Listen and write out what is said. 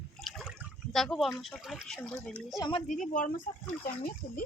দেখো বর্মশাগুলো কি সুন্দর বেরিয়েছে। আমার দিদি বর্মশাক তুলছে, আমিও তুলি।